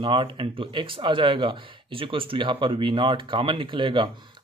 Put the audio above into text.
Not into x आ जाएगा, is equals to यहाँ पर we not common निकलेगा।